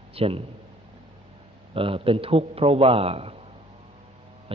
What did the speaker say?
เช่น เป็นทุกข์เพราะว่า